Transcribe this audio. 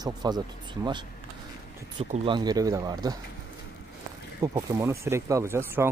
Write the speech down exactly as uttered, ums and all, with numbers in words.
Çok fazla tütsüm var. Tütsü kullan görevi de vardı. Bu Pokemon'u sürekli alacağız. Şu an.